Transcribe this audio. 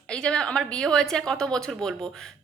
এই যে আমার বিয়ে হয়েছে কত বছর বলবো?